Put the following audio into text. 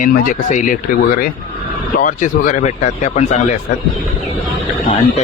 Main म्हणजे कसं electric वगैरे टॉर्चेस वगैरे भेटतात, त्या पण चांगले असतात. आणि.